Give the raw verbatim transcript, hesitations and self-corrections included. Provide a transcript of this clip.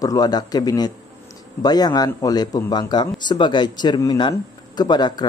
Perlu ada kabinet bayangan oleh pembangkang sebagai cerminan kepada